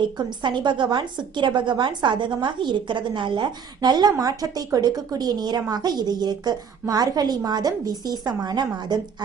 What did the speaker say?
இருக்கும். சனி பகவான் சுக்கிர பகவான் சாதகமாக இருக்கிறதுனால நல்ல மாற்றத்தை கொடுக்கக்கூடிய நேரமாக இது இருக்கு. மார்கழி மாதம் விசேஷமான மாதம்.